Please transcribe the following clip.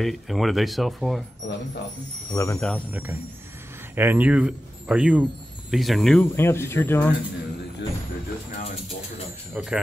And what do they sell for? 11,000. 11,000, okay. And these are new amps that you're doing? Brand new. They're just now in full production. Okay.